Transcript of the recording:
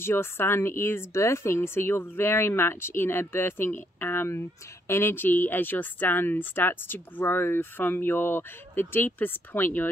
Your sun is birthing, so you're very much in a birthing energy as your sun starts to grow from the deepest point, your